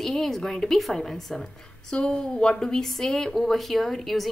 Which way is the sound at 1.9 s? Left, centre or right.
Left.